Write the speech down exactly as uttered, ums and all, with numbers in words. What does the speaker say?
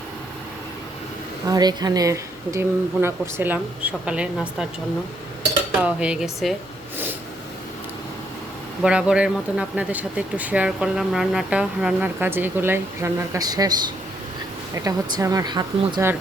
আর এখানে ডিম ভুনা করছিলাম সকালে নাস্তার জন্য, খাওয়া হয়ে গেছে। বরাবরের মতন আপনাদের সাথে একটু শেয়ার করলাম রান্নাটা, রান্নার কাজ এগুলাই, রান্নার কাজ শেষ। এটা হচ্ছে আমার হাত মোজার।